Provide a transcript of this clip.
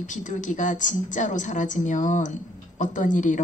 비둘기가 진짜로 사라지면 어떤 일이